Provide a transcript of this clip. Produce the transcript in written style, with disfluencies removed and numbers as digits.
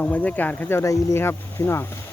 บรรยากาศเขาเจ้าได้อีหลีครับพี่น้อง